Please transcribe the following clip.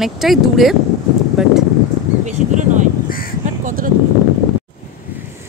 অনেকটাই দূরে, বাট বেশি দূরে নয়, বাট কতটা দূরে?